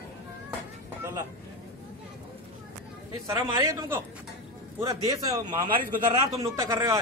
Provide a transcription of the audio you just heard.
बोला नहीं, शर्म आ रही है तुमको? पूरा देश महामारी से गुजर रहा है, तुम नुक्ता कर रहे हो।